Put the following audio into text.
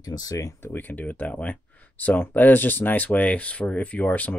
You can see that we can do it that way. So that is just a nice way for if you are some